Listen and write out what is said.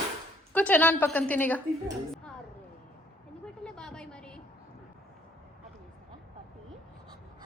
కూర్చో నాన్న పక్కన తినిగా. ఎందుకు పెట్టలే బాబాయ్ మరి? అది చేస్తారా పట్టి?